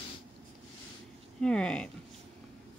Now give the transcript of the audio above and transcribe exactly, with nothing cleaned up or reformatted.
All right.